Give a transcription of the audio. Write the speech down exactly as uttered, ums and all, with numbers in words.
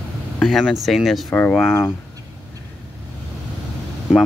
I haven't seen this for a while.